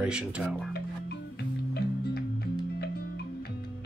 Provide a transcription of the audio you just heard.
Tower.